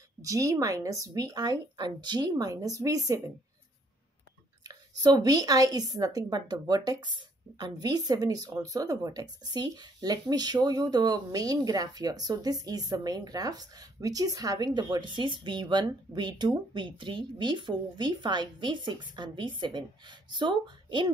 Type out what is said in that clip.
G minus Vi and G minus V7. So Vi is nothing but the vertex and V7 is also the vertex. See, let me show you the main graph here. So this is the main graph which is having the vertices V1, V2, V3, V4, V5, V6 and V7. So in